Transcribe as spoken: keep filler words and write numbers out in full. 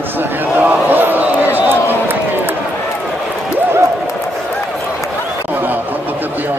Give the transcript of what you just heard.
It's a handoff. Now from the fifty yard.